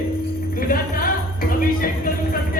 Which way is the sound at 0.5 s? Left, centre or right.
Left.